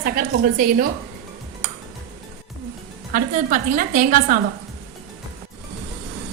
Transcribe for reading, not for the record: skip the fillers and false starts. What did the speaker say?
சக்கரை பொங்கல் செய்யணும். அடுத்தது பார்த்தீங்கன்னா தேங்காய் சாதம்.